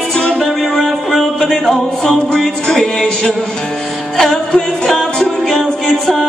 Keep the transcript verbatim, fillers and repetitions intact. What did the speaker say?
To a very rough road, but it also breeds creation. Earthquakes got to a girl's guitar.